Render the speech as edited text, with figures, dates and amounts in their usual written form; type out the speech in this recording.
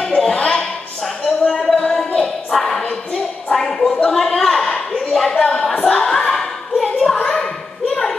సగం సగం ఇచ్చి సగం కొనుక్కోమంటారా? ఇది ఎంత మోసం. ఏంది? నేను.